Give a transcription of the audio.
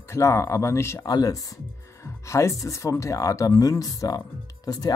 Klar, aber nicht alles. Heißt es vom Theater Münster. Das